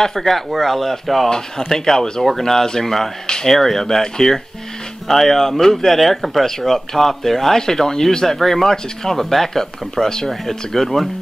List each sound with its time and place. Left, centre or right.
0.0 s speech: centre
1.6 s speech: centre
2.0 s speech: left
2.2 s speech: centre